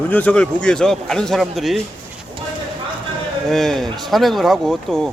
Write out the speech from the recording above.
이 녀석을 보기 위해서 많은 사람들이 산행을 하고 또.